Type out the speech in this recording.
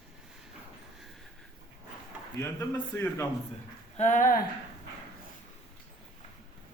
Yendin mi sıyırgamızı? He.